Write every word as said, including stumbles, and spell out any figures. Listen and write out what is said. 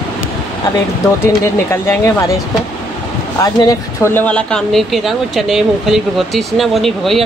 अब एक दो तीन दिन निकल जाएंगे हमारे इसको। आज मैंने छोले वाला काम नहीं किया, वो चने मूंगफली भिगोती थी ना, वो नहीं भिगोई।